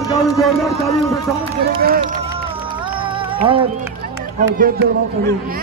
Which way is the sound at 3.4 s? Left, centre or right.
Centre.